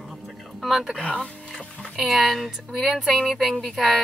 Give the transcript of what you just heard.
A month ago. And we didn't say anything because